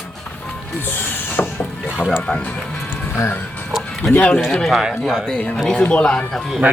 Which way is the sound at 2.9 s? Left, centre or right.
Left.